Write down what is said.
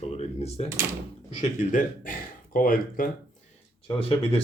Olur elinizde. Bu şekilde kolaylıkla çalışabilirsiniz.